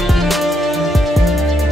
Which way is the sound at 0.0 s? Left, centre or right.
Centre.